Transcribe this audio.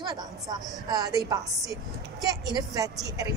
Danza dei passi, che in effetti è